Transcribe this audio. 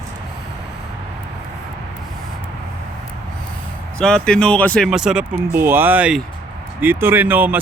Sa atin ho kasi masarap ang buhay. Dito rin ho,